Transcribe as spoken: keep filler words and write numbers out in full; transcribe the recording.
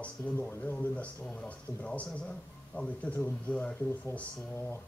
Dårlig og de beste overraskende bra, syns jeg. Jeg hadde ikke trodd jeg kunne få så.